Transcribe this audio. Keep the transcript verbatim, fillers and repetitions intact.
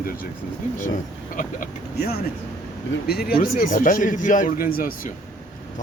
Göndereceksiniz değil mi şimdi? Yani. Bizi Burası ilgilendirmiyor. Ya ben İsviçreli bir irtica- organizasyon.